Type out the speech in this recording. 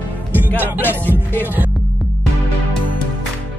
Nigga, God bless you. If